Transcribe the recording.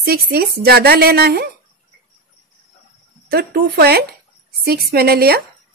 6 inch ज़्यादा लेना है, तो 2.6 मैंने लिया।